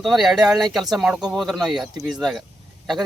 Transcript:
ಅಂತಂದ್ರೆ ಎರಡೇ ಆಳ್ನಾಗ ಕೆಲಸ ಮಾಡ್ಕೋಬೋದ್ರಿ ನಾವು ಈ ಹತ್ತಿ ಬೀಜದಾಗ. ಯಾಕಂದ್ರೆ.